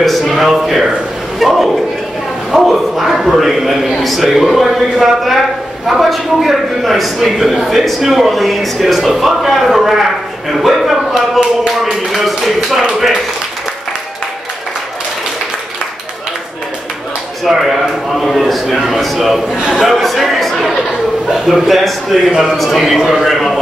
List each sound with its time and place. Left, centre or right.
0.0 s speech: centre
0.4 s speech: centre
11.1 s speech: centre
12.1 s speech: centre
12.4 s a sound: centre
17.5 s speech: centre
19.1 s a sound: centre
19.7 s speech: centre
22.3 s a sound: centre
22.6 s speech: centre